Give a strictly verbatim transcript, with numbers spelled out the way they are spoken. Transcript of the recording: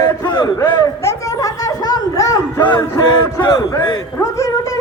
চলবে। বেঁচে থাকার সংগ্রাম চলছে, চলবে। রুজি রুটির।